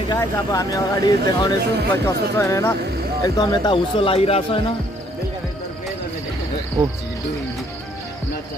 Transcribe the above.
Guys अब हामी अगाडि देखाउनेछौँ खै कस्तो छ होइन, एकदम यता हुस्सो लागिरहेछ होइन।